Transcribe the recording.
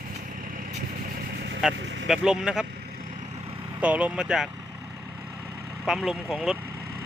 อัดแบบลมนะครับ ต่อลมมาจาก ปั๊มลมของรถ